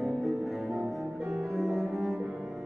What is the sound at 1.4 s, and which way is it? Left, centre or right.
Cello, centre.